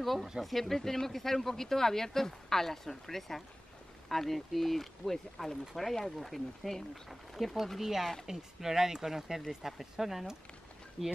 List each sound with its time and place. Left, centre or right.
0.0 s speech: centre